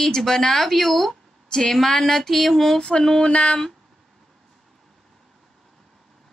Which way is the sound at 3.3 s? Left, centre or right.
Left.